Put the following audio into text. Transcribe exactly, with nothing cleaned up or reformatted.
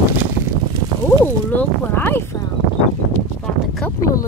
Oh, look what I found. Found a couple of